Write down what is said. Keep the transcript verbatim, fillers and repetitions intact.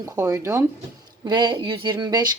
Koydum ve yüz yirmi beş.